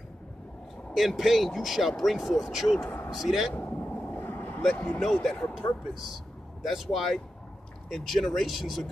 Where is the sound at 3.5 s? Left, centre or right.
Left.